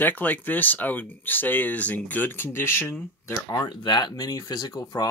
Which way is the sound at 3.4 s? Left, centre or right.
Left.